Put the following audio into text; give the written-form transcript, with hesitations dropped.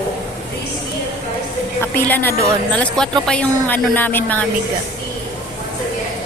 Apila na doon. Alas 4 pa yung ano namin, mga amiga.